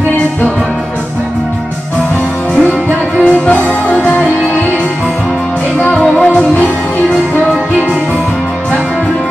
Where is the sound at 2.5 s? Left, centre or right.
Left.